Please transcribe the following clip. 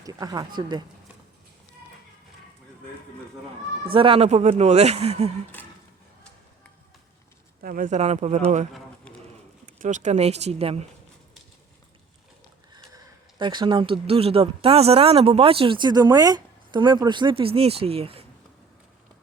Ага, сюди. Мені здається, ми зарано. Зарано повернули. Та, ми зарано повернули. Трошки нижче йдемо. Так що нам тут дуже добре. Та, зарано, бо бачиш, ці доми, то ми пройшли пізніше їх.